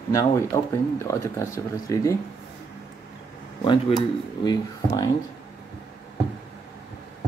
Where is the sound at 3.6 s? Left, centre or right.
Centre.